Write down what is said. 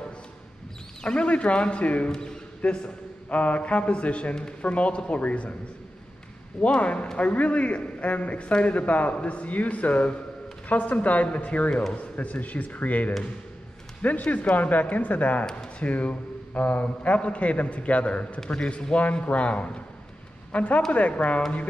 I'm really drawn to this composition for multiple reasons. One, I really am excited about this use of custom dyed materials that she's created. Then she's gone back into that to applique them together to produce one ground. On top of that ground, you can